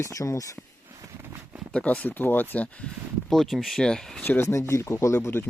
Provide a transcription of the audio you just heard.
Чомусь така ситуація. Потім ще через недільку, коли будуть.